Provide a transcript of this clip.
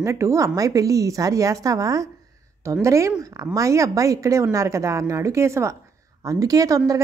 అన్నట్టు అమ్మాయి పెళ్ళి ఈసారి చేస్తావా? తొందరేం, అమ్మాయి అబ్బాయి ఇక్కడే ఉన్నారు కదా అన్నాడు కేశవ. అందుకే తొందరగా.